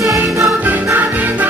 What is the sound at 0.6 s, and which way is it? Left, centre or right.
Music, right.